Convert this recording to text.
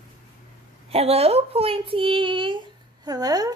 Hello, Pointy. Hello,